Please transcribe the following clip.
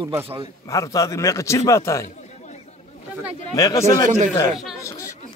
Maxaa rabtaa adiga? Meeqa jir baa tahay? Meeqa sana jirtaa?